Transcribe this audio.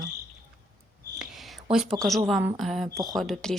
Ось покажу вам по ходу трішки.